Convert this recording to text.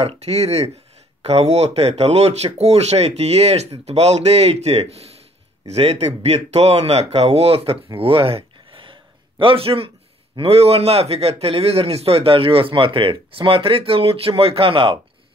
Квартиры кого-то это. Лучше кушайте, ешьте, балдейте. Из-за этого бетона кого-то. Ой. В общем, ну его нафиг, этот телевизор, не стоит даже его смотреть. Смотрите лучше мой канал.